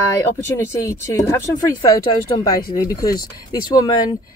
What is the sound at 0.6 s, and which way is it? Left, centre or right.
Speech, centre.